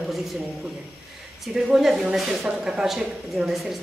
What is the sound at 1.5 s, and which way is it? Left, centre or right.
Speech, centre.